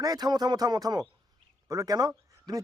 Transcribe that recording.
এই থামো থামো থামো থামো। বলবে কেন? তুমি